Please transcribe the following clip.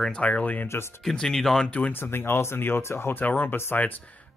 Entirely and just continued on doing something else in the hotel room besides